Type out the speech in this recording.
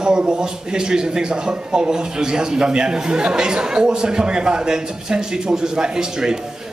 Horrible histories and things like horrible hospitals he hasn't done yet, is also coming about then to potentially talk to us about history.